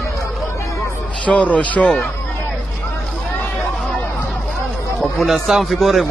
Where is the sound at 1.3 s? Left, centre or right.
Centre.